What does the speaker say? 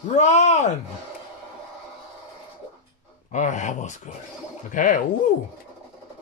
Run! Alright, that was good. Okay, ooh.